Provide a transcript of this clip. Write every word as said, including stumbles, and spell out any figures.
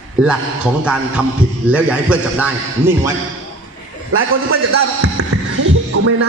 หลักของการทำผิดแล้วอย่าให้เพื่อนจับได้ นิ่งไว้ หลายคนที่เพื่อนจับได้ กูไม่น่า